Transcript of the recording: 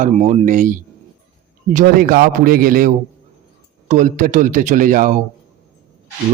মন নেই। জ্বরে গা পুড়ে গেলেও টলতে টলতে চলে যাও।